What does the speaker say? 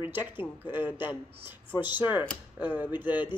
Rejecting them for sure with this.